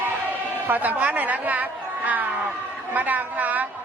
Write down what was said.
ขอสัมภาษณ์หน่อยนะคะ มาดามคะ